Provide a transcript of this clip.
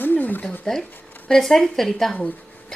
मिनिटं होत आहेत. प्रसारित करीत आहोत.